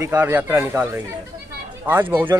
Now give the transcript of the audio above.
अधिकार यात्रा निकाल रही है। आज बहुजन।